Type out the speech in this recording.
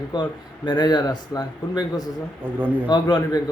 ব্যাংকর manager আছলা। কোন bank আছে? অগ্রণী। অগ্রণী ব্যাংক।